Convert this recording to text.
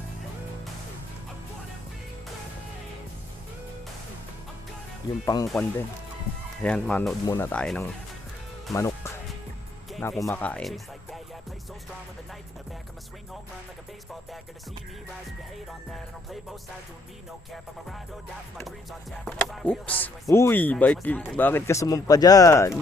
Yung pangkwan din. Ayan, manood muna tayo ng manok na kumakain. Oops! Uy, bakit ka sumampa dyan?